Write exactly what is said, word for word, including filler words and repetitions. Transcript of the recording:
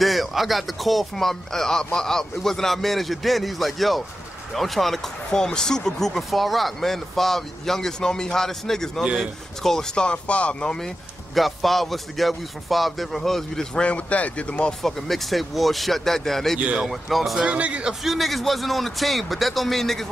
Then I got the call from my, uh, my uh, it wasn't our manager then. He's like, yo, I'm trying to form a super group in Far Rock, man. The five youngest, know what I mean, hottest niggas, know what I mean? It's called a starting five, know what I mean? Got five of us together. We was from five different hoods. We just ran with that. Did the motherfucking mixtape war, shut that down. They be Yeah. knowing. Know what I'm saying? A few niggas, a few niggas wasn't on the team, but that don't mean niggas.